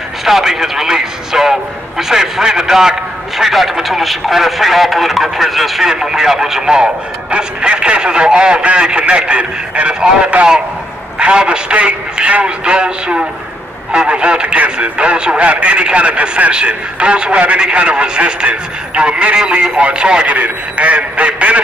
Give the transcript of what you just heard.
Stopping his release. So we say free the doc, free Dr. Mutulu Shakur, free all political prisoners, free Mumia Abu-Jamal. These cases are all very connected, and it's all about how the state views those who revolt against it, those who have any kind of dissension, those who have any kind of resistance. You immediately are targeted, and they benefit.